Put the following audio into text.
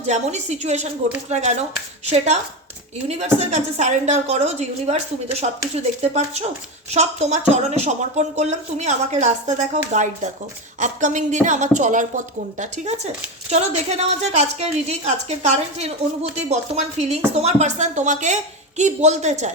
যেমনই সিচুয়েশন ঘটুক না কেন, সেটা ইউনিভার্সের কাছে সারেন্ডার করো যে ইউনিভার্স, তুমি তো সব কিছু দেখতে পাচ্ছ, সব তোমার চরণে সমর্পণ করলাম, তুমি আমাকে রাস্তা দেখাও, গাইড দেখো, আপকামিং দিনে আমার চলার পথ কোনটা, ঠিক আছে? চলো দেখে নেওয়া যাক আজকের রিডিং, আজকের কারেন্ট অনুভূতি, বর্তমান ফিলিংস, তোমার পার্সন তোমাকে কি বলতে চায়।